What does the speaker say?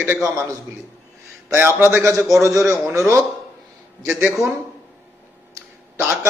খেটে খাওয়া মানুষগুলি। তাই আপনাদের কাছে করজোরে অনুরোধ যে দেখুন, টাকা।